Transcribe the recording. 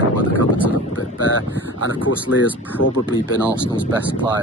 where the cupboard's a little bit bare. And of course, Leah's probably been Arsenal's best player.